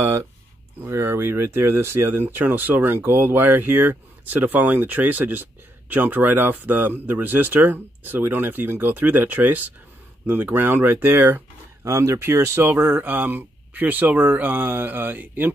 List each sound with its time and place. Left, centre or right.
0.0 s a sound: right
0.8 s speech: right
11.8 s speech: right